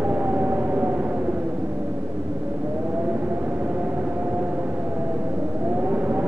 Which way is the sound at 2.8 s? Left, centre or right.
Right.